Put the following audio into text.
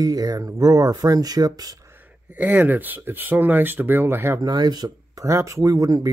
And grow our friendships. And it's so nice to be able to have knives that perhaps we wouldn't be